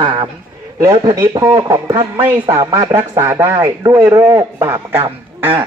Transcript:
3แล้วทีนี้พ่อของท่านไม่สามารถรักษาได้ด้วยโรคบาปกรรม